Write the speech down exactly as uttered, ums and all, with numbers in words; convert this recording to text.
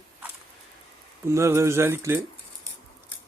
Bunlar da özellikle.